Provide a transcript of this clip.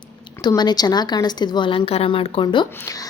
ತುಂಬಾ ಚೆನ್ನಾಗಿ ಕಾಣಿಸ್ತಿದ್ವು ಅಲಂಕಾರ ಮಾಡಿಕೊಂಡು.